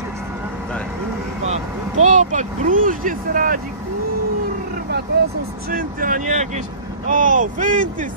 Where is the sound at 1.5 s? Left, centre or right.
Right.